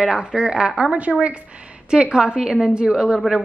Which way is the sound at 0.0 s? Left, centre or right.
Centre.